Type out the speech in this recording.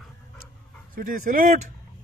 Sweety salute.